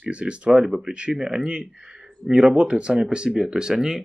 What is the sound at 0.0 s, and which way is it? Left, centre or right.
Speech, right.